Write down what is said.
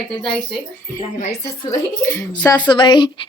जायचंय. इकडे आहे माझी सासूबाई. सासूबाई.